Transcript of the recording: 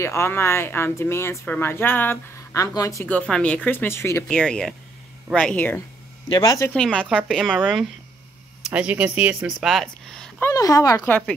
All my demands for my job. I'm going to go find me a Christmas tree to area right here. They're about to clean my carpet in my room. As you can see, it's some spots. I don't know how our carpet